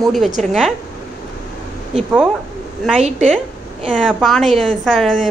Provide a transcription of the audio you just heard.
மூடி வச்சுருங்க. இப்போது நைட்டு பானையில்.